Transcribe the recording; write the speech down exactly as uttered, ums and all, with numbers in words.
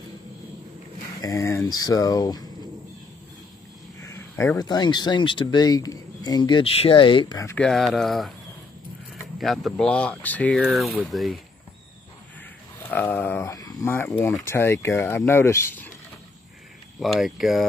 And so everything seems to be in good shape. I've got uh, got the blocks here with the, uh, might want to take, uh, I've noticed like, uh,